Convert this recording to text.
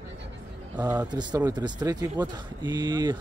32-33 год. И